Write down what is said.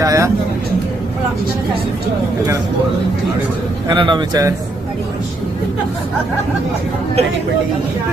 ചായ എങ്ങനെയുണ്ടോ ചായ?